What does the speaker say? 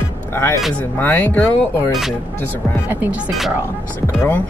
Is it my girl or is it just a random? I think just a girl. Just a girl?